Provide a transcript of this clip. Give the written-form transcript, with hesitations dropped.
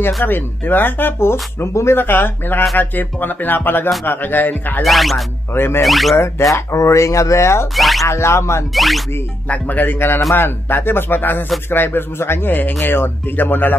Ka rin, di ba? Tapos, nung bumira ka, may nakakachempo ka na pinapalagang ka, kagaya ni Kaalaman. Remember that? Ring a bell? Kaalaman TV. Nagmagaling ka na naman. Dati, mas mataas ang subscribers mo sa kanya eh. Eh ngayon, tignan mo na lang.